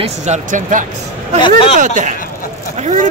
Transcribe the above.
Cases out of 10 packs. I heard about that.